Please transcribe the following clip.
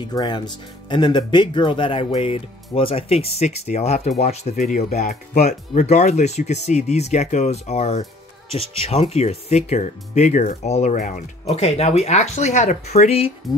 Grams. And then the big girl that I weighed was, I think, 60. I'll have to watch the video back. But regardless, you can see these geckos are just chunkier, thicker, bigger all around. Okay, now we actually had a pretty